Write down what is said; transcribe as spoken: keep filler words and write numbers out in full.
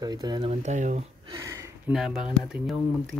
So ito na naman tayo. Inaabangan natin yung munting